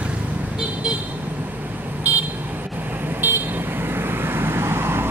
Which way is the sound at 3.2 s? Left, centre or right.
Right.